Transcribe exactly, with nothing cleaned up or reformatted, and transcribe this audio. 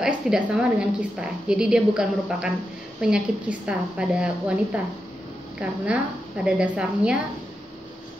S tidak sama dengan kista. Jadi dia bukan merupakan penyakit kista pada wanita, karena pada dasarnya.